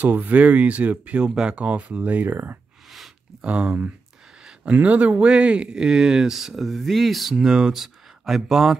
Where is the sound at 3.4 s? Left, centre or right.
Right; by 8.7 s centre.